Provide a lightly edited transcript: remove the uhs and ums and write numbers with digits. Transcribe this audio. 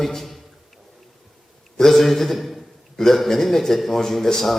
Biraz önce dedim, üretmenin ve teknolojinin ve sanayi.